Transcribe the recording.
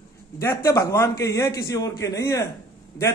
दैत्य भगवान के ही है, किसी और के नहीं है।